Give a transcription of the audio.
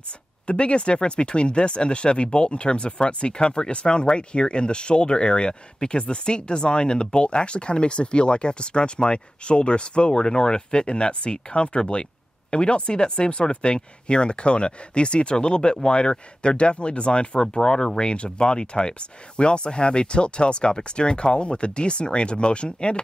The biggest difference between this and the Chevy Bolt in terms of front seat comfort is found right here in the shoulder area, because the seat design in the Bolt actually kind of makes it feel like I have to scrunch my shoulders forward in order to fit in that seat comfortably. And we don't see that same sort of thing here in the Kona. These seats are a little bit wider. They're definitely designed for a broader range of body types. We also have a tilt telescopic steering column with a decent range of motion and a